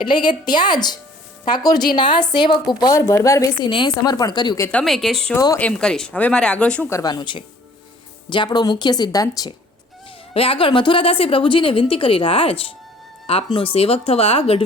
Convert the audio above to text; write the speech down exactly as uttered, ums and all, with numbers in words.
એટલે કે ત્યાં જ ઠાકોરજીના સેવક ઉપર ભરભાર બેસીને સમર્પણ કર્યું કે તમે કહેશો એમ કરીશ. હવે મારે આગળ શું કરવાનું છે, જે આપણો મુખ્ય સિદ્ધાંત છે. હવે આગળ મથુરાદાસે પ્રભુજીને વિનંતી કરી, રાજ, આપનો સેવક થવા ગઢ.